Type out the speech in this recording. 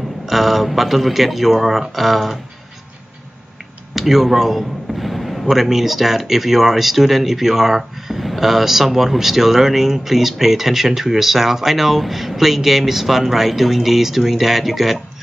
But don't forget your role. What I mean is that if you are a student, if you are someone who's still learning, please pay attention to yourself. I know playing game is fun, right? Doing this, doing that, you get